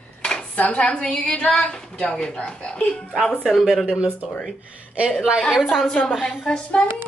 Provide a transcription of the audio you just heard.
Sometimes when you get drunk, don't get drunk though. I was telling Better Them the story. And like every time somebody.